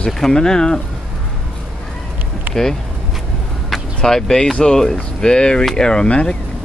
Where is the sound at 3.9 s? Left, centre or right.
Centre.